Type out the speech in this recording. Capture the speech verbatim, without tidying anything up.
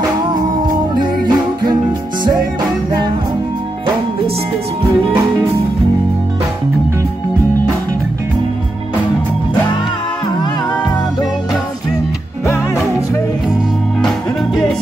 Only you can save me now from this misery. I don't want it by your face, and I guess.